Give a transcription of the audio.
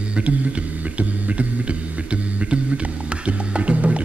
(no speech)